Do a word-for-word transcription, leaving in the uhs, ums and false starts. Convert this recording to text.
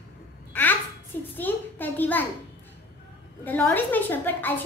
Acts sixteen thirty-one. The Lord is my shepherd, I shall.